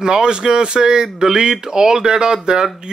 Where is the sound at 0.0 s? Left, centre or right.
Right.